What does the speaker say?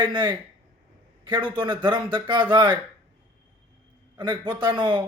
નહીં, ખેડૂતોને ધરમ ધક્કા થાય અને પોતાનો.